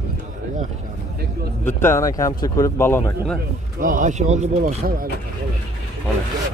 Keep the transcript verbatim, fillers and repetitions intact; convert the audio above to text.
Yaxshi. Bitta ana kamchilik ko'rib balon ekan, ha? Ha, shu oldi balon sal anaqa xolos. Mana.